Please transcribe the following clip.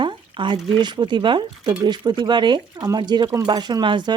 আজ বৃহস্পতিবার, তো বৃহস্পতিবারে আমার যেরকম বাসন মাজতে হয়।